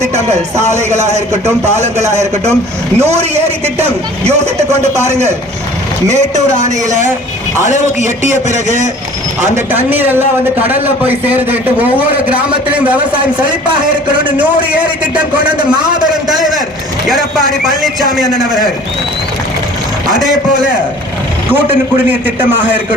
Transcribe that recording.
திட்டங்கள், சாலைகளாக இருக்கட்டும், பாலங்களாக இருக்கட்டும், 100 ஏரி திட்டம் யோசித்துக் கொண்டு பாருங்கள். மேட்டூர் அணையில அளவுக்கு எட்டிய பிறகு அந்த தண்ணீர் எல்லாம் வந்து கடல்ல போய் சேருது. ஒவ்வொரு கிராமத்திலும் விவசாயம் செழிப்பாக இருக்கணும்னு 100 ஏரி திட்டம் கொண்டு வந்த மாபெரும் தலைவர் எடப்பாடி பழனிசாமி அண்ணன் அவர்கள். அதே போல கூட்டு குடிநீர் திட்டமாக இருக்கட்டும்.